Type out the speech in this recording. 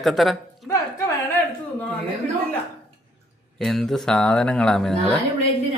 എത്ര? ഇതൊക്കെ വേണേ എടുത്ത് തിന്നോ, അല്ലെ കിട്ടില്ല. എന്ത് സാധനങ്ങളാ നിങ്ങള്? 4 പ്ലേറ്റ്.